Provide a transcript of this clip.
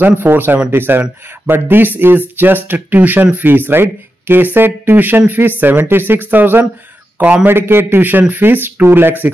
477. But this is just tuition fees, right? KSET tuition fees 76,000, COMEDK tuition fees 2,60,000.